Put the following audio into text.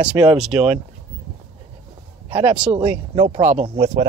Asked me what I was doing. Had absolutely no problem with what